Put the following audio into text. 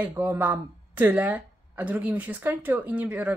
Go mam tyle, a drugi mi się skończył i nie biorę.